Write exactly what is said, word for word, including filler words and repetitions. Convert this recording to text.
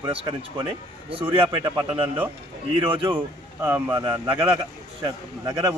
పురస్కరించుకొని సూర్యాపేట పట్టణంలో ఈరోజు ఆ, మన నగర నగర.